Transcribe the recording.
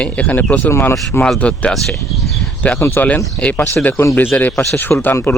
এখানে প্রচুর মানুষ মাছ ধরতে আসে। তো এখন চলেন এই পাশে দেখুন, ব্রিজের এই পাশে সুলতানপুর।